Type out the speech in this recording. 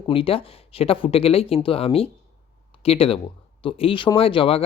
কুঁড়িটা, সেটা ফুটে গেলেই কিন্তু আমি কেটে দেবো। তো এই সময় জবা।